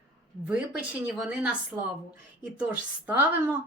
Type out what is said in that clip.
Випечені вони на славу. І тож ставимо.